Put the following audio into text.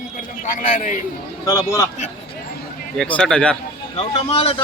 चांगला आहे रे. चला बोला. 61,000. नवटा माल आहे.